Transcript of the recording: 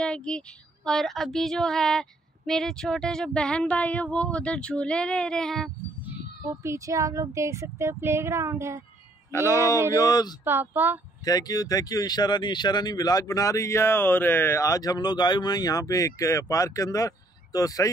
जाएगी। और अभी जो है मेरे छोटे जो बहन भाई है वो उधर झूले ले रहे हैं। वो पीछे आप लोग देख सकते हैं प्लेग्राउंड है। Hello viewers, पापा। Thank you Isha Rani. Isha Rani vlog बना रही है और आज हम लोग आए हुए हैं यहाँ पे एक पार्क के अंदर। तो सही।